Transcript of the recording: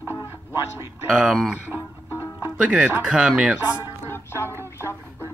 Looking at the comments,